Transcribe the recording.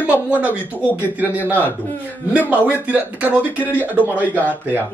Nĩma mwana witũ ũngĩtirania na andũ, nĩma wĩtira kana ũthikĩrĩrie andũ maroiga atĩa.